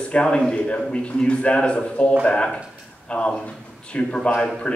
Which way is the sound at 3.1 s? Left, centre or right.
Left.